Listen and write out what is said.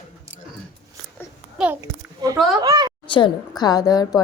চলো খাওয়া দাওয়ার পর।